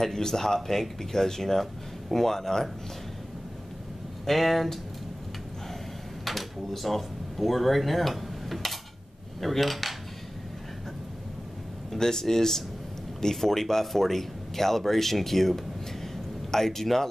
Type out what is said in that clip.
Had to use the hot pink because, you know, why not? And I'm gonna pull this off the board right now. There we go. This is the 40 by 40 calibration cube. I do not